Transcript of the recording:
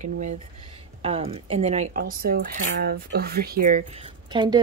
With. And then I also have over here kind